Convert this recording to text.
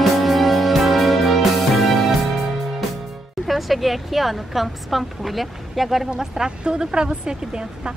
Então eu cheguei aqui, ó, no Campus Pampulha e agora eu vou mostrar tudo pra você aqui dentro, tá?